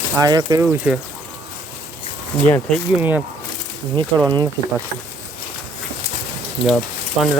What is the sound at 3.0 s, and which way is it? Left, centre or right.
Speech, centre.